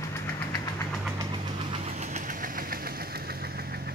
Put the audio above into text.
(no speech)